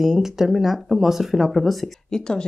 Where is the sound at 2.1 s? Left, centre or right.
Centre.